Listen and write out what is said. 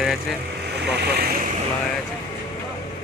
গেছে, বক্স খোলা হয়ে গেছে।